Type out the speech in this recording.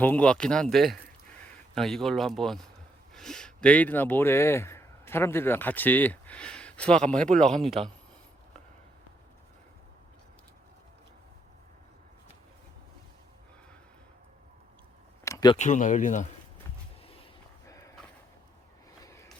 적은 것 같긴 한데 그냥 이걸로 한번 내일이나 모레 사람들이랑 같이 수확 한번 해보려고 합니다. 몇 킬로나 열리나.